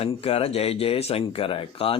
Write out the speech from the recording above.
Sankara Jaya Jaya Sankara.